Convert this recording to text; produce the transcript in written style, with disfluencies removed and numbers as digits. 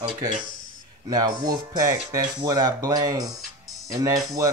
Okay. Now, Wolfpac, that's what I blame. And that's what